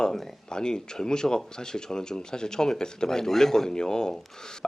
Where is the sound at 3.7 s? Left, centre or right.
Left.